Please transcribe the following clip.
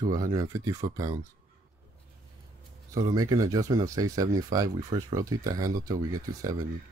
To 150 foot-pounds. So to make an adjustment of say 75, we first rotate the handle till we get to 70.